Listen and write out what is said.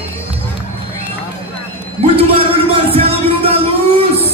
Muito barulho, Marcelo Bruno da Luz!